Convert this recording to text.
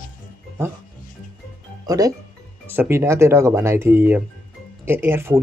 Đó. Ở đấy, Spin ATR của bạn này thì SS full.